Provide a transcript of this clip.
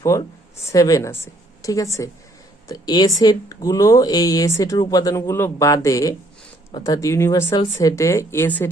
4, 7 আছে, ঠিক আছে? তো এ সেটগুলো, এই এ সেটের উপাদানগুলো বাদে, অর্থাৎ ইউনিভার্সাল সেটে এ সেট।